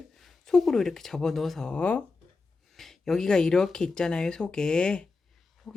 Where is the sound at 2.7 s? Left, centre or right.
Centre.